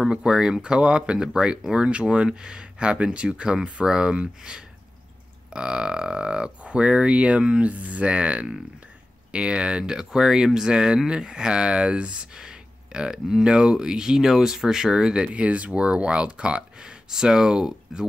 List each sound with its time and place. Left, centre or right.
0.1 s speech: centre